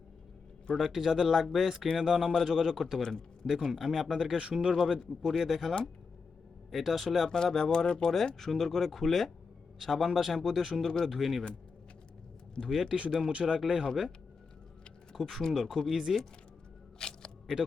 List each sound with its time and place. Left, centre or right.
0.8 s speech: centre
4.4 s speech: centre
4.7 s speech: centre
7.3 s speech: centre
12.5 s speech: centre
13.5 s speech: centre
15.1 s speech: centre
17.0 s single-lens reflex camera: centre